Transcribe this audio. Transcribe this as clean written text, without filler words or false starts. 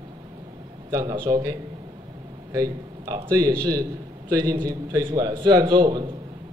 这样老师 OK，可以，好，这也是最近推出来的。虽然说我们。